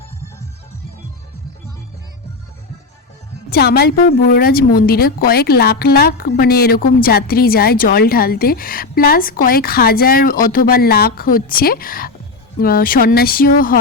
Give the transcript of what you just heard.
জামালপুর বুড়োরাজ মন্দিরে কয়েক লাখ লাখ মানে এরকম যাত্রী যায় জল ঢালতে, প্লাস কয়েক হাজার অথবা লাখ হচ্ছে সন্ন্যাসীও হয়।